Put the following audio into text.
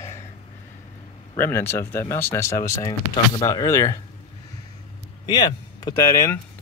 Remnants of that mouse nest I was talking about earlier. But yeah, put that in.